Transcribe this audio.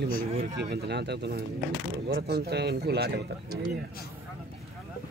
मजबूर की बंद ना तक तो ना बरतन उनको ला जाता।